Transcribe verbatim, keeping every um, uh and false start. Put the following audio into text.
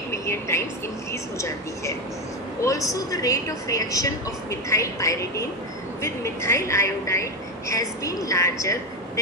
Million times increase हो जाती है। Also the rate of reaction of methyl pyridine with methyl iodide has been larger.